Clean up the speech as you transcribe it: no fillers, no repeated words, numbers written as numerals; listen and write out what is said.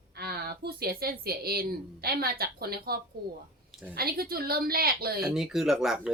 ผู้เสียเส้นเสียเอ็นได้มาจากคนในครอบครัว ใช่ อันนี้คือจุดเริ่มแรกเลย อันนี้คือหลักๆเลย